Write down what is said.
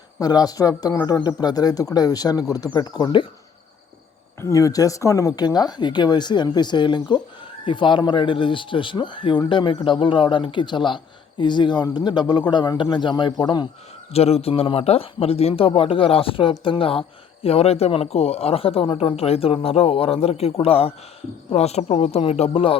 మరి రాష్ట్ర వ్యాప్తంగా ఉన్నటువంటి ప్రతి రైతు కూడా ఈ విషయాన్ని గుర్తుపెట్టుకోండి. ఇవి చేసుకోండి. ముఖ్యంగా eKYC, NPCI link, ఈ farmer ID registration ఇవి ఉంటే మీకు డబ్బులు రావడానికి చాలా ఈజీగా ఉంటుంది. డబ్బులు కూడా వెంటనే జమ అయిపోవడం జరుగుతుందన్నమాట. మరి దీంతో పాటుగా రాష్ట్ర వ్యాప్తంగా ఎవరైతే మనకు అర్హత ఉన్నటువంటి రైతులు ఉన్నారో వారందరికీ కూడా రాష్ట్ర ప్రభుత్వం ఈ డబ్బుల